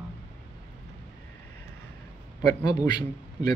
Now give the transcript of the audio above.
Padma Bhushan.